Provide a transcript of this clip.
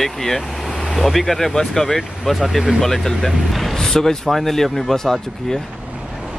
एक ही है। तो अभी कर रहे हैं बस का वेट, बस आती है फिर कॉलेज चलते हैं। So guys finally अपनी बस आ चुकी है।